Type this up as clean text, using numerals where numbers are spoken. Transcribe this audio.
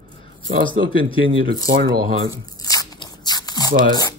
So I'll still continue the Coinroll hunt, but